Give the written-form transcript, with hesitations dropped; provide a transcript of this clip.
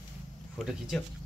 Photo खिच्यो।